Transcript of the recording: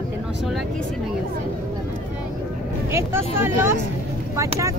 No solo aquí, sino en el centro también. Estos son los bachacos.